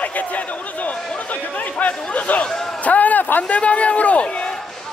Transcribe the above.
캐치해야 돼. 오른손. 오른손 겨드랑이 파야 돼. 오른손. 차하나 반대 방향으로.